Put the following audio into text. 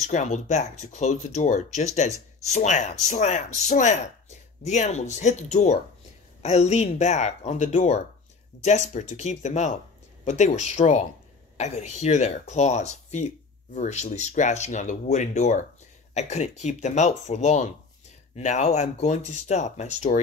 Scrambled back to close the door just as slam, slam, slam! The animals hit the door. I leaned back on the door, desperate to keep them out, but they were strong. I could hear their claws feverishly scratching on the wooden door. I couldn't keep them out for long. Now I'm going to stop my story.